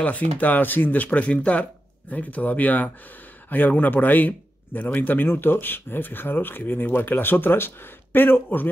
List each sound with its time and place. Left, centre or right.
0.0 s speech: left